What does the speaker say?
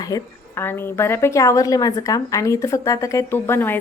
आहेत आणि बऱ्यापैकी आवरले माझं काम. आणि इथं फक्त आता काय तूप बनवायचं.